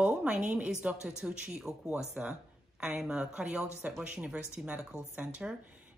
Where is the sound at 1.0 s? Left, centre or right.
Centre.